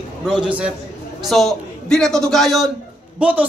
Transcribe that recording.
Bro Joseph. So, di na to dugayon. Boto.